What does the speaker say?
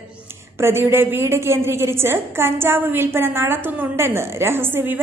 പ്രതിയുടെ വീട് കേന്ദ്രീകരിച്ച് കഞ്ചാവ് വിൽപ്പന നടത്തുന്നുണ്ടെന്ന് രഹസ്യ.